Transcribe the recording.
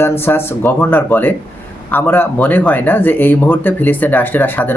Arkansas governor বলেন, আমরা মনে হয় না যে এই মুহূর্তে ফিলিস্তিন রাষ্ট্রের স্বাধীনতা।